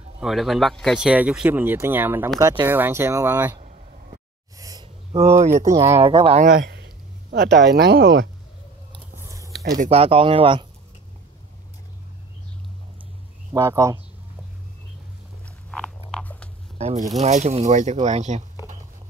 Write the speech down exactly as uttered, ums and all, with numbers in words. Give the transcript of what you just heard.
Rồi để mình bắt cây xe chút xíu mình về tới nhà mình tổng kết cho các bạn xem các bạn ơi. Ôi, về tới nhà rồi các bạn ơi. Ở trời nắng luôn rồi. Đây được ba con nha các bạn. Ba con. Để mình dựng máy xuống mình quay cho các bạn xem.